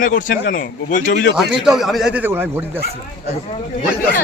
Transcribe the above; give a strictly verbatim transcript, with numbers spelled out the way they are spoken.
করছেন কেন বলছে অভিযোগ করছেন। আমি তো আমি এই দেখুন, আমি ভোট দিতে আসছিলাম, ভোট দিতে আসছিলাম।